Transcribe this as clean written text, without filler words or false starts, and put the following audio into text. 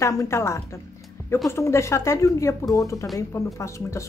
Muita lata. Eu costumo deixar até de um dia por outro também, como eu faço muitas